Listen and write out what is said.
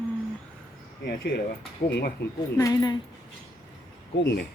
เนี่ยชื่ออะไรวะกุ้งวะคุณกุ้ง ไหนไหน กุ้งเนี่ย